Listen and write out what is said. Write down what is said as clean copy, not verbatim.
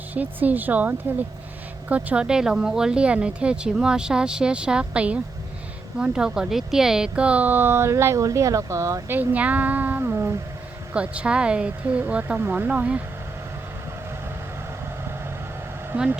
Sib txig zos thiaj li, koj tso dej los mus ua liaj nws thiaj tsis muaj sab siab sab qis. Muab nrau kom tiaj tiaj, koj laij ua liaj los kom dej nyab mus kom tshab thiaj ua tau mov noj thiab. Muab.